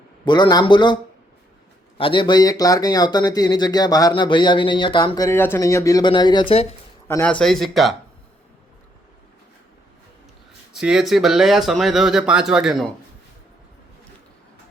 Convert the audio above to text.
બોલો, નામ બોલો. આજે ભાઈ એ ક્લાર્ક અહીં આવતા નથી, એની જગ્યાએ બહારના ભાઈ આવીને અહીંયા કામ કરી રહ્યા છે અને અહીંયા બિલ બનાવી રહ્યા છે. અને આ સહી સિક્કા. સીએચસી બલ્લૈયા, સમય થયો છે 5 વાગ્યાનો.